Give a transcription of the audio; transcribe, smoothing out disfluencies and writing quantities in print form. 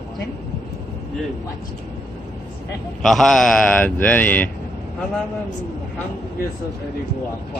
예. 아하, 제니. 하나는 한국에서 데리고 왔고.